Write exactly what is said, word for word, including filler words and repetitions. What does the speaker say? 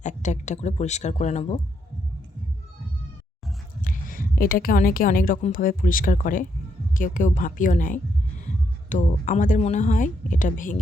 একটা একটা করে পরিষ্কার করে নেব। এটাকে অনেকে অনেক রকমভাবে পরিষ্কার করে, কেউ কেউ ভাপিয়েও নেয়। তো আমাদের মনে হয় এটা ভেঙে।